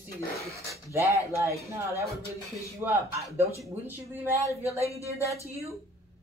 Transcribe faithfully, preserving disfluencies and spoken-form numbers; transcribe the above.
See that, like, no, that would really piss you off. I, don't you? Wouldn't you be mad if your lady did that to you?